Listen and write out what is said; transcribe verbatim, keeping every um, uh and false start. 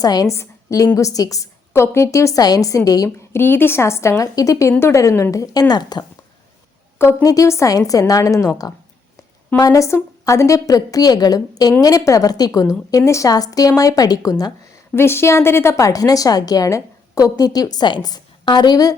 Science, linguistics, cognitive സയൻസിൻ്റെയും രീതിശാസ്ത്രങ്ങൾ ഇത് പിന്തുടരുന്നുണ്ട് എന്നർത്ഥം. Cognitive science എന്താണെന്ന് നോക്കാം. മനസ്സും അതിന്റെ പ്രക്രിയകളും എങ്ങനെ പ്രവർത്തിക്കുന്നു എന്ന് ശാസ്ത്രീയമായി പഠിക്കുന്ന വിഷയാന്തരിത പഠനശാഖയാണ് കൊഗ്നിറ്റീവ് സയൻസ്. അറിവ്.